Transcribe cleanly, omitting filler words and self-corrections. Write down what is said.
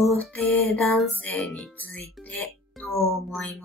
童貞男性についてどう思いま